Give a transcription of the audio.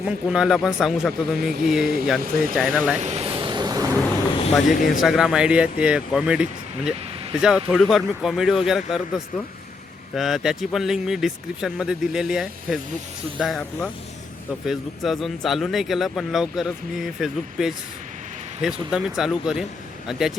मग कुणाला पण सांगू शकता तुम्ही की यांचं हे चॅनल आहे. माझी एक इंस्टाग्राम ID आहे, ते कॉमेडी, म्हणजे त्याच्यावर थोडीफार मी कॉमेडी वगैरे करत असतो, तर त्याची पण लिंक मी डिस्क्रिप्शनमध्ये दिलेली आहे. फेसबुकसुद्धा आहे आपलं, तर फेसबुकचं अजून चालू नाही केलं, पण लवकरच मी फेसबुक पेज हे सुद्धा मी चालू करेन आणि त्याची.